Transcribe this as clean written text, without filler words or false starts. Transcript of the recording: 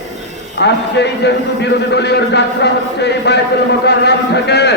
আজকেই যেহেতু বিরোধী দলীয় যাত্রা হচ্ছে এই বায়তুল মোকাররম থেকে।